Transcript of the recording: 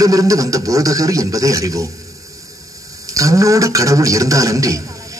இருந்து வந்த போதகர் என்பதை அறிவோம். தன்னோடு கடவுள் இருந்தாலன்றி.